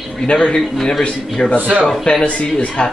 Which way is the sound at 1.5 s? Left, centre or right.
Right.